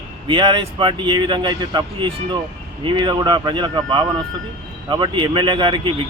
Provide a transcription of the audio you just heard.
BRS party ఏ విధంగా అయితే తప్పు చేసిందో మీ మీద కూడా ప్రజలకు ఆ భావన వస్తుంది. కాబట్టి ఎమ్మెల్యే గారికి.